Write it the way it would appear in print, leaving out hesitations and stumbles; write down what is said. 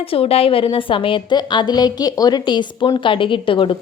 ചൂടായി വരുന്ന സമയത്ത് അതിലേക്ക് 1 ടീസ്പൂൺ കടുകിട്ട് കൊടുക്കുക.